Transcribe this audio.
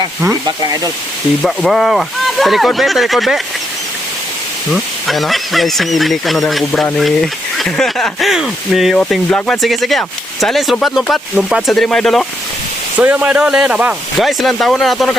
Tibak lang, idol. Tiba ba? Talikod be, talikod be. Ayan o. Guys, yung ilik ano ng ubra ni Oting Vlogman. Sige, sige. Challenge, lumpat, lumpat. Lumpat sa diri, mga idol, oh. So yun, mga idol, eh, nabang. Guys, ilang taon na nato.